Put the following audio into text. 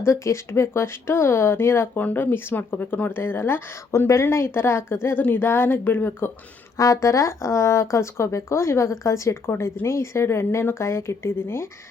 ಅದಕ್ಕೆ ಎಷ್ಟು ಬೇಕೋ ಅಷ್ಟು ನೀರು ಹಾಕ್ಕೊಂಡು ಮಿಕ್ಸ್ ಮಾಡ್ಕೋಬೇಕು. ನೋಡ್ತಾ ಇದ್ರಲ್ಲ, ಒಂದು ಬೆರಳನ್ನ ಈ ಥರ ಹಾಕಿದ್ರೆ ಅದು ನಿಧಾನಕ್ಕೆ ಬೀಳಬೇಕು, ಆ ಥರ ಕಲಿಸ್ಕೋಬೇಕು. ಇವಾಗ ಕಲಸಿ ಇಟ್ಕೊಂಡಿದ್ದೀನಿ. ಈ ಸೈಡು ಎಣ್ಣೆನೂ ಕಾಯಕ್ಕೆ ಇಟ್ಟಿದ್ದೀನಿ.